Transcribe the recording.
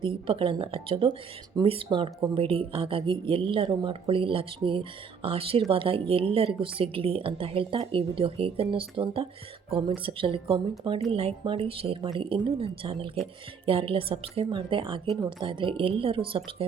ದೀಪಗಳನ್ನು ಹಚ್ಚೋದು ಮಿಸ್ ಮಾಡ್ಕೊಬೇಡಿ. ಹಾಗಾಗಿ ಎಲ್ಲರೂ ಮಾಡ್ಕೊಳ್ಳಿ, ಲಕ್ಷ್ಮಿ ಆಶೀರ್ವಾದ ಎಲ್ಲರಿಗೂ ಸಿಗಲಿ ಅಂತ ಹೇಳ್ತಾ ಈ ವಿಡಿಯೋ ಹೇಗನ್ನಿಸ್ತು ಅಂತ ಕಾಮೆಂಟ್ ಸೆಕ್ಷನಲ್ಲಿ ಕಾಮೆಂಟ್ ಮಾಡಿ, ಲೈಕ್ ಮಾಡಿ, ಶೇರ್ ಮಾಡಿ. ಇನ್ನೂ ನನ್ನ ಚಾನಲ್ಗೆ ಯಾರೆಲ್ಲ ಸಬ್ಸ್ಕ್ರೈಬ್ ಮಾಡದೆ ಹಾಗೆ ನೋಡ್ತಾ ಇದ್ದರೆ ಎಲ್ಲರೂ ಸಬ್ಸ್ಕ್ರೈಬ್.